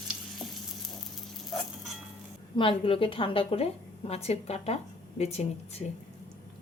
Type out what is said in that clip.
মাছগুলোকে ঠান্ডা করে মাছের কাঁটা বেছে নিচ্ছি।